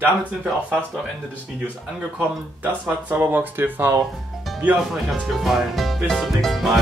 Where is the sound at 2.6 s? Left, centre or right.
Right.